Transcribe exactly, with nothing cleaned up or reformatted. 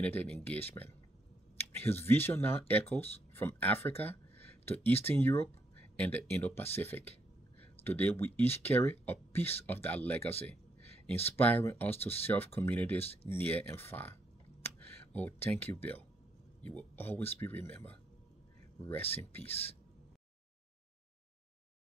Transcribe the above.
Engagement. His vision now echoes from Africa to Eastern Europe and the Indo-Pacific. Today, we each carry a piece of that legacy, inspiring us to serve communities near and far. Oh, thank you, Bill. You will always be remembered. Rest in peace.